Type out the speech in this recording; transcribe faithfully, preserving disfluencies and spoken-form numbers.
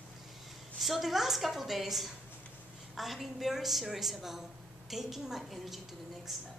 So the last couple days, I have been very serious about taking my energy to the next level.